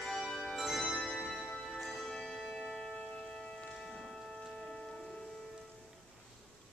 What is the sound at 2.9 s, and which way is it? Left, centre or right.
Music, centre.